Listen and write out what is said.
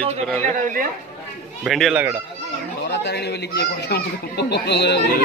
ଭେଣ୍ଡିଆଲାଗଡ଼ା। ତାରାତାରିଣୀ ବୋଲି କିଏ।